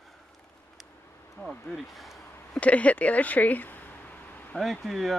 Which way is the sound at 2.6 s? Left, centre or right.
Left.